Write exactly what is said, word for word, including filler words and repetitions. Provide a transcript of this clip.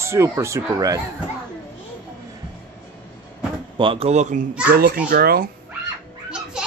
Super, super red. But good looking, good looking girl.